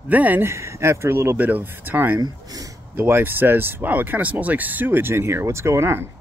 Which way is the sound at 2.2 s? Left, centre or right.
Right.